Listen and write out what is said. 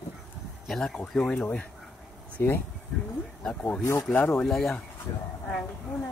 Ya la cogió, él lo ve. ¿Sí ve? La cogió, claro, él allá.